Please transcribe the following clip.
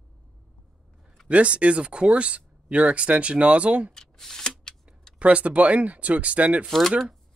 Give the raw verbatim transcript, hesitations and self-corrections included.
This is, of course, your extension nozzle. Press the button to extend it further.